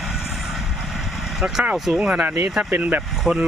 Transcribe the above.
ถ้าข้าวสูงขนาดนี้ถ้าเป็นแบบคน